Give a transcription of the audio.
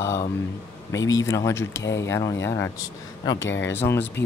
Maybe even 100K. I don't care. As long as people